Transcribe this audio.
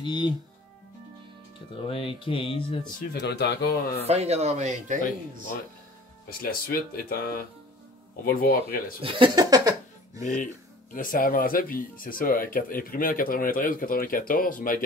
95 là-dessus, fait qu'on est encore en Fin 95. Ouais. Parce que la suite est en. On va le voir après, la suite. Mais là, ça avançait, puis c'est ça, imprimé en 93 ou 94,